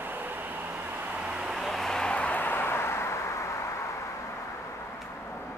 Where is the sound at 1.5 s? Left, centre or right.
Centre; by 4.1 s left.